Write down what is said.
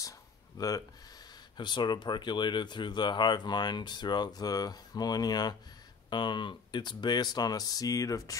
that have sort of percolated through the hive mind throughout the millennia. It's based on a seed of